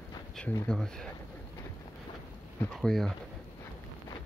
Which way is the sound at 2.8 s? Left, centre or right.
Centre.